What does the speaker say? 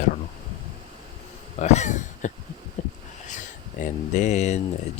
And then,